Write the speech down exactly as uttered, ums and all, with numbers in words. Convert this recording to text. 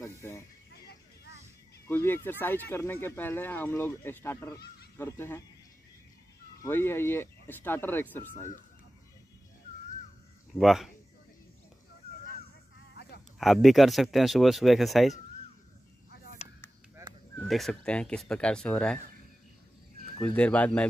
सकते हैं। कोई भी एक्सरसाइज करने के पहले हम लोग स्टार्टर करते हैं, वही है ये स्टार्टर एक्सरसाइज। वाह, आप भी कर सकते हैं सुबह सुबह एक्सरसाइज। देख सकते हैं किस प्रकार से हो रहा है। कुछ देर बाद मैं।